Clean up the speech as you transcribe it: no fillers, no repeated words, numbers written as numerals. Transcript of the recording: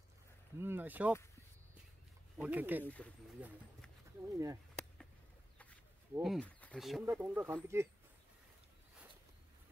うん、ナイスショット。オッケーオッケー。でもいいね。お、うん、飛んだ飛んだ、完璧。